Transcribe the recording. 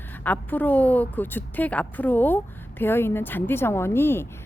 앞으로 그 주택 앞으로 되어 있는 잔디 정원이